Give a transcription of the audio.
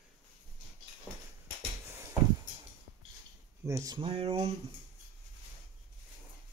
That's my room.